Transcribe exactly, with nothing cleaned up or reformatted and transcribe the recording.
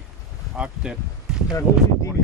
Akter.